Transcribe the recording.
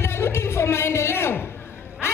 Looking for maendeleo.